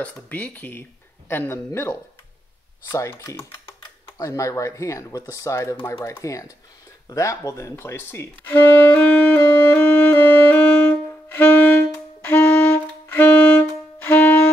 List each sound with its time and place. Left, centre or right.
0.0 s speech: left
1.7 s speech: left
7.7 s speech: left
9.4 s music: left